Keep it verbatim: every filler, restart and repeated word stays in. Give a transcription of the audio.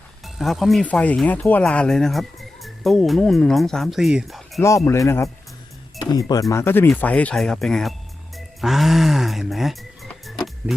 นะครับเขามีไฟอย่างเงี้ยทั่วลานเลยนะครับ ตู้นู่นหนึ่งสองสามสี่รอบหมดเลยนะครับ นี่เปิดมาก็จะมีไฟให้ใช้ครับเป็นไงครับ อ่าเห็นไหม